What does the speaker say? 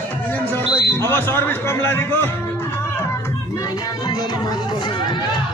अब सर्भिस कमलादीको।